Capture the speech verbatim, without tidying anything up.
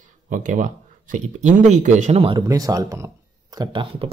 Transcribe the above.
ஓகேவா? ஸோ இப்போ இந்த ஈக்குவேஷனை மறுபடியும் சால்வ் பண்ணணும், கரெக்டாக? இப்போ.